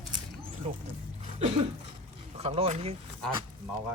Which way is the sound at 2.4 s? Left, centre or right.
Centre.